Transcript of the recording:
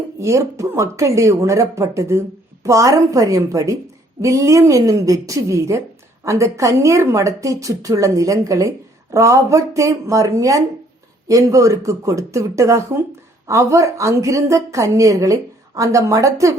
ஏற்பு மக்களிடையே உணரப்பட்டது. பாரம்பரியம் படி வில்லியம் என்னும் வெற்றி வீரர் அந்த கன்னியர் மடத்தை சுற்றியுள்ள நிலங்களை ராபர்ட் தே மர்மியான் என்பவருக்கு கொடுத்து விட்டதாகவும், அவர் அங்கிருந்த கன்னியர்களை அந்த மடத்தை